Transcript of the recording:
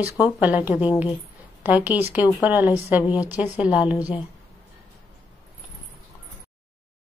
इसको पलट देंगे ताकि इसके ऊपर वाला हिस्सा भी अच्छे से लाल हो जाए।